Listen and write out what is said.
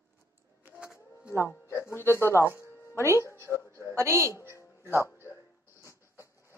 लाओ मुझे दे दो, लाओ परी, परी लाओ।